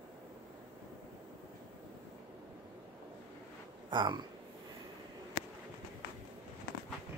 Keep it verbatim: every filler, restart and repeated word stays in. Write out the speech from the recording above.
Um.